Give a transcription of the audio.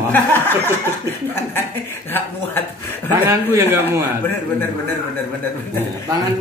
Nggak muat. Tanganku yang nggak muat. Bener. Nah, tanganku.